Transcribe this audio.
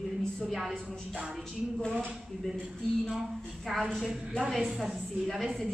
Missoriale sono citate: cingolo, il berrettino, il calice, la vesta di sé. La veste di